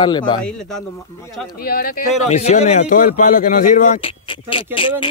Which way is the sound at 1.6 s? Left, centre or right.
Left.